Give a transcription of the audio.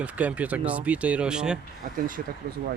W kępie tak No, zbitej rośnie. No, a ten się tak rozłazi.